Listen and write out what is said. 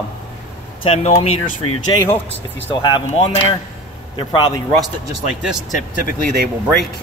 10 millimeters for your J-hooks, if you still have them on there. They're probably rusted just like this. Typically they will break.